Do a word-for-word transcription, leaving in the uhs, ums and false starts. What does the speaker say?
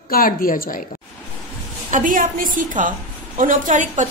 काट दिया जाएगा। अभी आपने सीखा अनौपचारिक पत्र।